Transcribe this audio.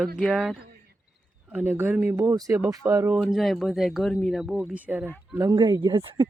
11 અને ગરમી બહુ છે, બફારો ને જાય બધા ગરમીના બહુ બિચારા લંઘાઈ ગયા છે.